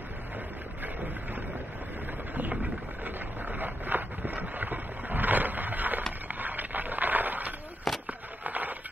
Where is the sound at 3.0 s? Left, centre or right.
Right.